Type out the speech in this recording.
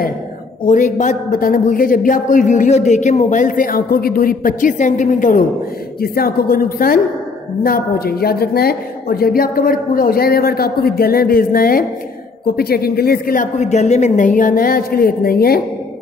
और एक बात बताना भूल गया, जब भी आप कोई वीडियो देखें मोबाइल से आंखों की दूरी 25 सेंटीमीटर हो, जिससे आंखों को नुकसान ना पहुंचे, याद रखना है। और जब भी आपका वर्क पूरा हो जाए वह वर्क आपको विद्यालय में भेजना है कॉपी चेकिंग के लिए। इसके लिए आपको विद्यालय में नहीं आना है। आज के लिए इतना ही है।